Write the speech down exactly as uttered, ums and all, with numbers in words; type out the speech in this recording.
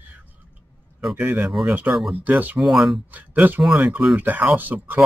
Okay, then we're gonna start with disc one. This one includes the House of Cloth.